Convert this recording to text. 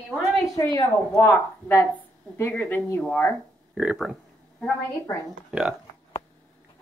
You want to make sure you have a wok that's bigger than you are. Your apron. I got my apron. Yeah.